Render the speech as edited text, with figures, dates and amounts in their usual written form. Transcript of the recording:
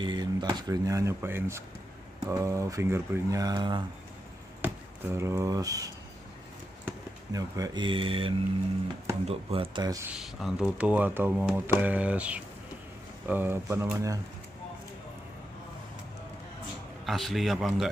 Touchscreen-nya, nyobain fingerprintnya, terus nyobain untuk buat tes Antutu atau mau tes apa namanya, asli apa enggak.